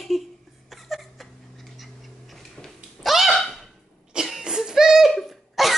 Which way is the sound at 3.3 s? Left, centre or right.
Centre.